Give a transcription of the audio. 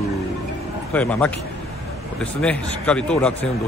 富山真紀ですね、しっかりと落選運動。